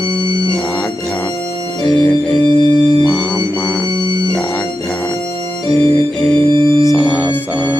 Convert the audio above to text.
గా ఘ రే రే మా మా గా ఘ రే రే సా సా.